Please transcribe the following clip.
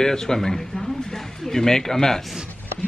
Day of swimming. You make a mess.